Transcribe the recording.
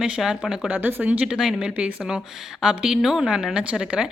Share பண்ணக்கூடாது, செஞ்சுட்டு தான் இனிமேல் பேசணும் அப்படின்னும் நான் நினச்சிருக்கிறேன்.